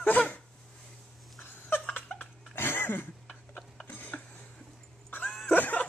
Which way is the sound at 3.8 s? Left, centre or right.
Left.